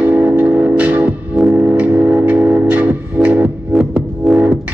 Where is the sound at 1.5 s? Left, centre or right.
Right.